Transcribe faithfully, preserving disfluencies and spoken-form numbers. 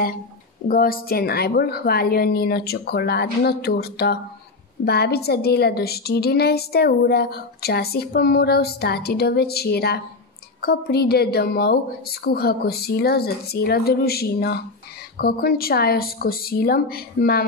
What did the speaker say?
Gostje najbolj hvalijo njeno čokoladno torto. Babica dela do štirinajste ure, včasih pa mora ostati do večera. Ko pride domov, skuha kosilo za celo družino. Ko končajo s kosilom, mama.